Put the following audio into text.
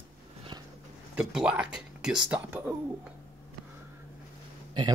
The Black Gestapo. And